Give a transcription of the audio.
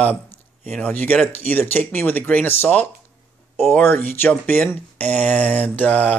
You know, you got to either take me with a grain of salt or you jump in and